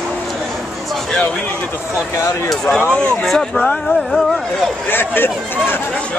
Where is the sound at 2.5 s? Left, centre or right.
Centre.